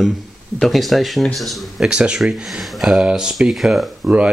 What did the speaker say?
Docking station, accessory, speaker right.